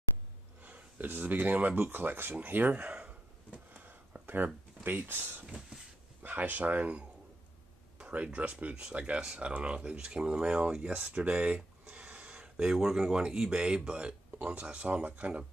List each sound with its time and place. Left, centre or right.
0.6 s speech: right
2.8 s a sound: right
4.8 s speech: right
5.5 s a sound: centre
6.2 s speech: right
8.0 s speech: right